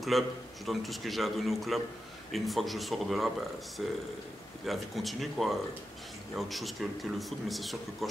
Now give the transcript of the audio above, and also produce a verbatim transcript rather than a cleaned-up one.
Club, je donne tout ce que j'ai à donner au club. Et une fois que je sors de là, bah, c'est, la vie continue, quoi. Il y a autre chose que, que le foot, mais c'est sûr que quand